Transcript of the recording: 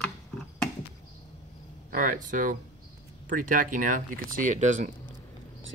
Alright, so pretty tacky now. You can see it doesn't.